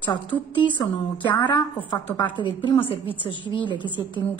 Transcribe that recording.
Ciao a tutti, sono Chiara, ho fatto parte del primo servizio civile che si è tenuto.